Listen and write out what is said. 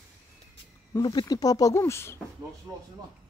Ang lupit ni Papa Goms. Los, los, no?